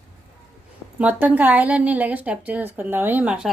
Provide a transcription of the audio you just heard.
మొత్తం కాయలన్నీ ఇలాగే స్టెప్ చేసేసుకుందాము. ఈ మసాలా.